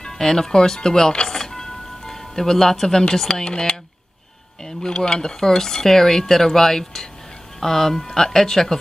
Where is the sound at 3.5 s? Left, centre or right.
Centre.